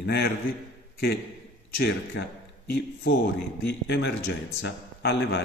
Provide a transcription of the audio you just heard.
Nervi che cerca i fori di emergenza alle varie.